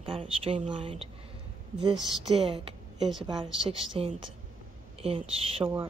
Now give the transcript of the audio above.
Got it streamlined. This stick is about a 16th inch short.